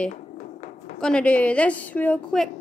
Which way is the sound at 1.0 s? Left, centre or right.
Centre.